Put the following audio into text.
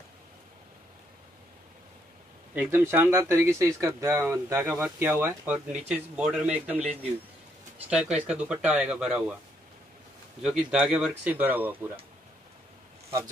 एकदम शानदार तरीके से इसका धागा वर्क किया हुआ है और नीचे बॉर्डर में एकदम लेस दी हुई। इस टाइप का इसका दुपट्टा आएगा भरा हुआ, जो कि धागे वर्क से भरा हुआ पूरा। आप।